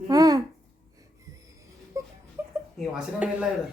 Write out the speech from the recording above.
ಈ ವಾಸನೆ ಇಲ್ಲ ಇದು.